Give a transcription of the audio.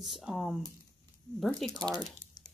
Birthday card.